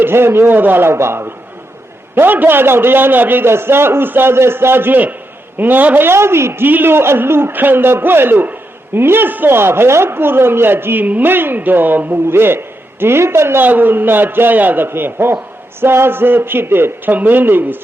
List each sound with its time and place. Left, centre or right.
0.0 s a man's voice: right
2.1 s a man's voice: right
6.1 s a man's voice: right
13.7 s a man's voice: right